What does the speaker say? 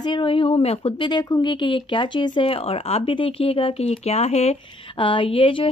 हाजिर हुई हूँ। मैं ख़ुद भी देखूँगी कि ये क्या चीज़ है और आप भी देखिएगा कि ये क्या है। ये जो।